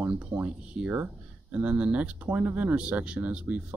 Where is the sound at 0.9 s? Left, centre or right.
Right.